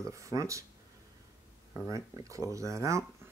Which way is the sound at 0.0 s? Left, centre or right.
Right.